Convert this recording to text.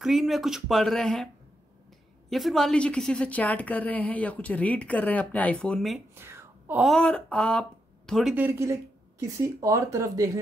Screen में कुछ पढ़ रहे हैं या फिर मान लीजिए किसी से चैट कर रहे हैं या कुछ रीड कर रहे हैं अपने आईफोन में, और आप थोड़ी देर के लिए किसी और तरफ देखने।